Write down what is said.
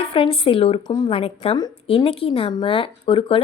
Friends, எல்லோருக்கும் வணக்கம். இன்றைக்கி நாம் ஒரு கொல